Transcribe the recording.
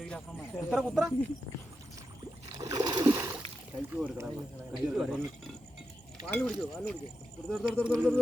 കുത്ര കുത്ര.